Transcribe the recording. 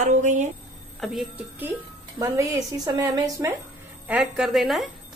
हो गई हैं। अब ये टिक्की बन रही है, इसी समय हमें इसमें ऐड कर देना है।